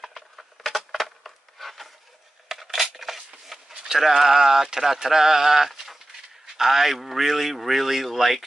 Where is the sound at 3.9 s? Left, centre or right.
Centre.